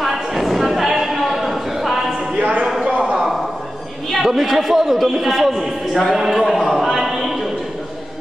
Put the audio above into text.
Na pewno dotrwacie. Ja ją kocham. Do mikrofonu, do mikrofonu. Ja ją kocham. Pani.